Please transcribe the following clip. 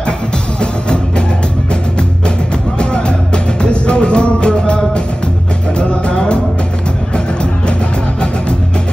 All right. This goes on for about another hour.